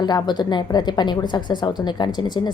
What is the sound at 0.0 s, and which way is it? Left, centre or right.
Speech, centre.